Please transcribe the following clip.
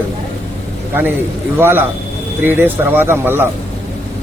కానీ ఇవాళ 3 డేస్ తర్వాత మళ్ళా.